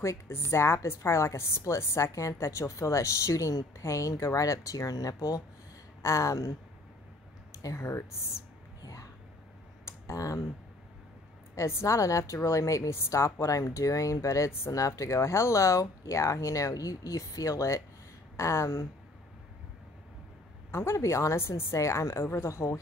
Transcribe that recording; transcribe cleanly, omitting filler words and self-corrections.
Quick zap is probably like a split second that you'll feel that shooting pain go right up to your nipple. It hurts. Yeah. It's not enough to really make me stop what I'm doing, but it's enough to go, hello. Yeah, you know, you feel it. I'm going to be honest and say I'm over the whole